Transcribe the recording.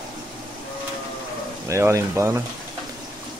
Meia hora em bana.